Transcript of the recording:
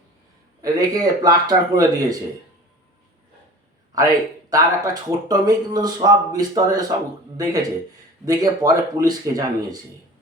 রেখে প্লাস্টার করে দিয়েছে। আরে তার একটা ছোট্ট মেয়ে কিন্তু সব বিস্তরে সব দেখেছে, দেখে পরে পুলিশকে জানিয়েছে।